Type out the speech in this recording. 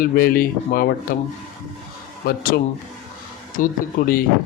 திருநெல்வேலி மாவட்டம் மற்றும் தூத்துக்குடி.